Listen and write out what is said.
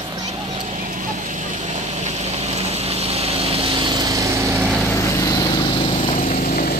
(no speech)